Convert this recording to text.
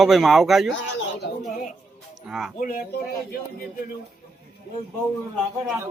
ભાઈ, માવો ખાજો. હા. બહુ લાગે.